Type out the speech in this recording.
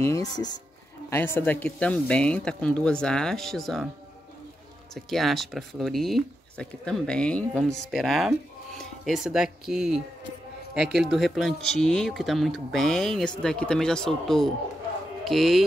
Aí essa daqui também tá com duas hastes, ó. Essa aqui é haste para florir. Essa aqui também, vamos esperar. Esse daqui é aquele do replantio, que tá muito bem. Esse daqui também já soltou, ok.